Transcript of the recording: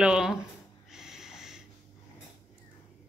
Hello.